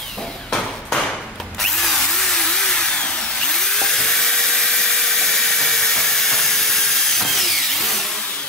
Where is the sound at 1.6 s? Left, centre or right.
Centre.